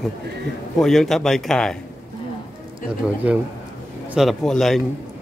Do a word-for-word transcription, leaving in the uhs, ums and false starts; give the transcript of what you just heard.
ពួកយើងថាបីខែតែពួកយើងសិតតែពួកលែង។